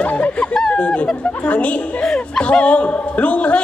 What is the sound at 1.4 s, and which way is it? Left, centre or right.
Speech, left.